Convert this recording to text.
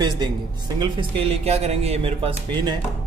Face देंगे। Single phase के लिए क्या करेंगे, ये मेरे पास पेन है।